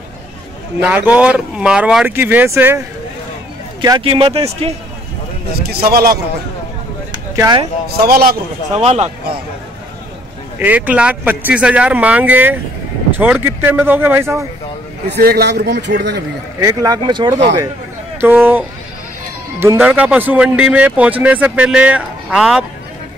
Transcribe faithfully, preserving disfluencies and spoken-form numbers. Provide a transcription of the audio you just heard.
नागौर मारवाड़ की भैंस है। क्या कीमत है इसकी? इसकी सवा लाख रुपए। क्या है? सवा लाख रुपए। सवा लाख। हाँ। एक लाख पच्चीस हजार मांगे, छोड़ कितने में दोगे भाई साहब? इसे एक लाख रुपए में छोड़ देंगे भैया। एक लाख में छोड़ दोगे? तो धुंधड़का पशु मंडी में पहुंचने से पहले आप।